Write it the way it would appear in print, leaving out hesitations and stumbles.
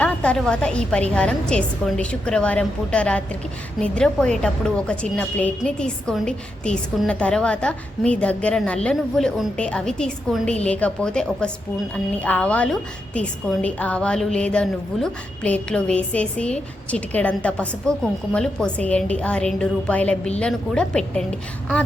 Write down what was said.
ఆ తర్వాత ఈ పరిహారం చేసుకోండి. శుక్రవారం పూట రాత్రికి నిద్రపోయేటప్పుడు ఒక చిన్న ప్లేట్ని తీసుకోండి. తీసుకున్న తర్వాత మీ దగ్గర నల్ల నువ్వులు ఉంటే అవి తీసుకోండి, లేకపోతే ఒక స్పూన్ అన్ని ఆవాలు తీసుకోండి. ఆవాలు లేదా నువ్వులు ప్లేట్లో వేసేసి చిటికెడంత పసుపు కుంకుమలు పోసేయండి. ఆ 2 రూపాయల బిల్లను కూడా పెట్టండి. ఆ